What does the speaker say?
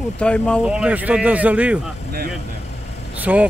U taj malo nešto da zaliju. Nema. Со.